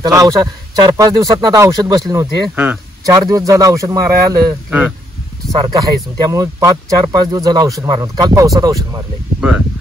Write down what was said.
त्याला औषध 4-5 दिवसात ना आता औषध बसली नव्हती. 4 दिवस झालं औषध मारायला आलं की सारखं आहेच, त्यामुळे 4-5 दिवस झालं औषध मारलं. काल पावसात औषध मारले. बर.